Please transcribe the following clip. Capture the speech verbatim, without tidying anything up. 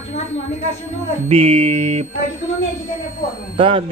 Sunat mamica și nu răspunde. Bip. Adică nu merge telefonul. Da.